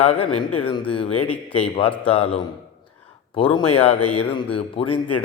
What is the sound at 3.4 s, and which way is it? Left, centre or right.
Speech, left.